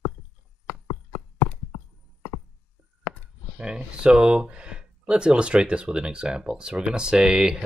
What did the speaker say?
Okay, so let's illustrate this with an example. So we're going to say